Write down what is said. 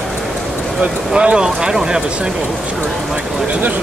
Well, I don't have a single hoop skirt in my collection. And this